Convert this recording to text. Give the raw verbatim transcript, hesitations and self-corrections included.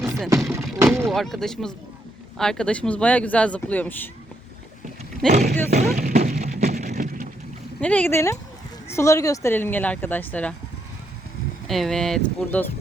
Misin? Oo, arkadaşımız arkadaşımız baya güzel zıplıyormuş. Nereye gidiyorsun? Nereye gidelim? Suları gösterelim gel arkadaşlara. Evet, burada.